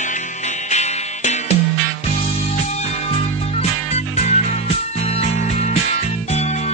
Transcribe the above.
(no speech)